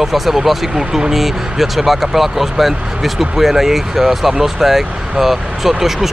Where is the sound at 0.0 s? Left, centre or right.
Centre.